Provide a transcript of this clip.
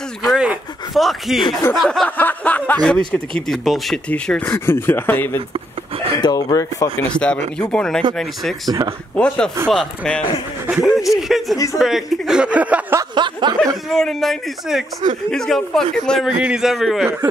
This is great. Fuck Heath. We at least get to keep these bullshit t-shirts. Yeah. David Dobrik, fucking established. You were born in 1996? Yeah. What the fuck, man? This kid's a prick. He was born in 96. He's got fucking Lamborghinis everywhere.